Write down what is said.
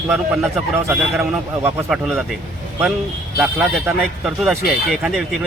मारून 50चा पुरावा सादर करा म्हणून वापस पाठवलं जाते. पण दाखला देताना एक तरतूद अशी आहे की एखाद्या व्यक्तीकडे.